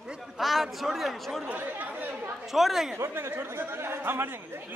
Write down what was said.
हाँ छोड़ देंगे, छोड़ देंगे, छोड़ देंगे, छोड़ देंगे, छोड़ देंगे, हम हट जाएंगे।